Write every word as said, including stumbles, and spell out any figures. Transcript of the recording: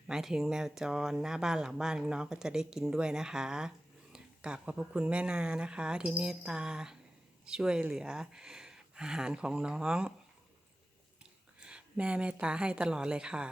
หมายถึงแมวจรหน้าบ้านหลังบ้านน้องก็จะได้กินด้วยนะคะ กราบขอบพระคุณแม่นานะคะ ที่เมตตา ช่วยเหลือ อาหารของน้อง แม่เมตตาให้ตลอดเลยค่ะ